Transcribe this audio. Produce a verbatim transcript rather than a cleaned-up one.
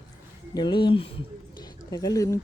เดี๋ยวลืม แต่ก็ลืม